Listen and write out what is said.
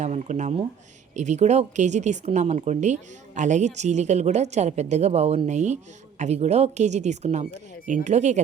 అనుకున్నాము. ఇవి కూడా 1 కేజీ తీసుకున్నాం అనుకోండి. అలాగే చీలికలు కూడా చాలా పెద్దగా బాగున్నాయి. అవి కూడా 1 కేజీ తీసుకున్నాం. ఇంట్లోకే.